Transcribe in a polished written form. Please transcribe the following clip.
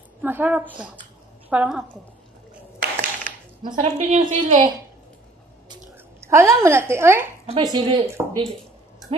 Masarap siya. Parang ako. Masarap din yung sili. Hala mo na, te, ay. Abay, sili. Dili. May